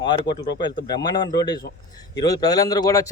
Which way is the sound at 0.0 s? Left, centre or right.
Centre.